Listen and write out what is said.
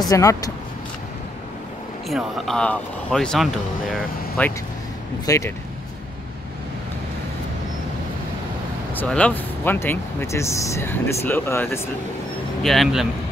They're not, horizontal, they're quite inflated. So I love one thing, which is this emblem.